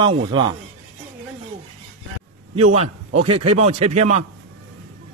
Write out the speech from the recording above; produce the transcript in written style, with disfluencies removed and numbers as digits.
万5是吧？6万，OK，可以帮我切片吗？